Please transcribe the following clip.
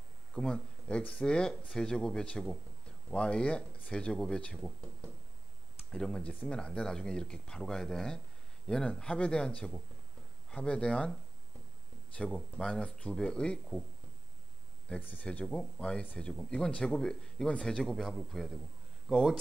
그러면 x의 세제곱의 제곱, y의 세제곱의 제곱 이런 건 이제 쓰면 안 돼. 나중에 이렇게 바로 가야 돼. 얘는 합에 대한 제곱, 합에 대한 제곱 마이너스 2배의 곱, x 세제곱, y 세제곱. 이건 제곱이, 이건 세제곱의 합을 구해야 되고. 그러니까.